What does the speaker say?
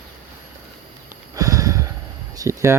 ฉีดยา